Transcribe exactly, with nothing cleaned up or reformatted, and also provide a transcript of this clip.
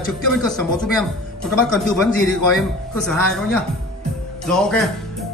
Trực tiếp đến cơ sở một giúp em. Còn các bác cần tư vấn gì thì gọi em cơ sở hai các bác nhá. Rồi ok.